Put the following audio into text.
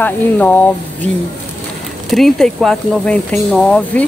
R$ 34,99.